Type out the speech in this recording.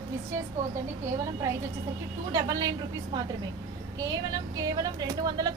Miss చేసుకోవద్దండి. కేవలం price వచ్చేసరికి ₹299 మాత్రమే. కేవలం కేవలం రెండు వందల.